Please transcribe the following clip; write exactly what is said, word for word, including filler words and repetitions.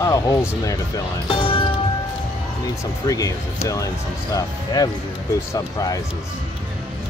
A lot of holes in there to fill in. We need some free games to fill in some stuff. Yeah, we do. Boost some prizes.